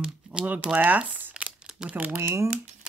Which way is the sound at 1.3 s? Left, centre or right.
Centre.